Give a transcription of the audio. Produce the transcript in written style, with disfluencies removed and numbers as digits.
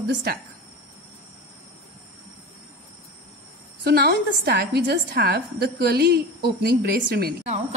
The stack. So now in the stack we just have the curly opening brace remaining. Now